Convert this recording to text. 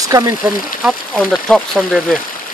It's coming from up on the top somewhere there.